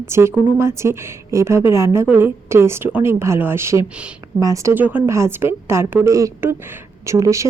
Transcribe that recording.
যে কোনো মাছই এভাবে রান্না করলে টেস্ট অনেক ভালো আসে। মাছটা যখন ভাজবেন তারপরে একটু ঝোলের সাথে।